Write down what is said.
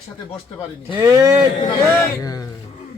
একসাথে বসতে পারিনি। ঠিক।